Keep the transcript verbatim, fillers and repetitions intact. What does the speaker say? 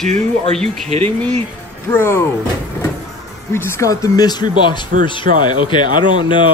Dude, are you kidding me? Bro, we just got the mystery box first try. Okay, I don't know.